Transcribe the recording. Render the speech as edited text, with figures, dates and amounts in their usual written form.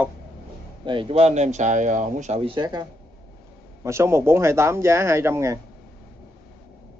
Này chú bác anh em xài không có sợ bị sét á. Mã số 1428 giá 200 ngàn.